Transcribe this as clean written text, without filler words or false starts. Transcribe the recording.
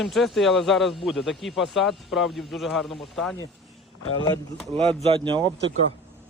Чистий, але зараз буде. Такий фасад, справді в дуже гарному стані. LED задня оптика.